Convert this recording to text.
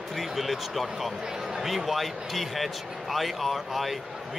Vythirivillage.com. VYTHIRI.